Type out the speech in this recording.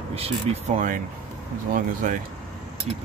We should be fine as long as I keep